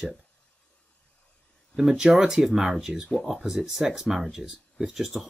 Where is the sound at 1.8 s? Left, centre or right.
Centre.